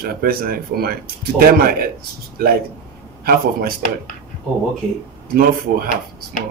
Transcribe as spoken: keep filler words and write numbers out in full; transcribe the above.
Personally for my to Oh. tell my uh, like half of my story. Oh, okay. Not for half, small.